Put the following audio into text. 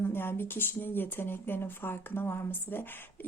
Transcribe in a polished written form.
Yani bir kişinin yeteneklerinin farkına varması ve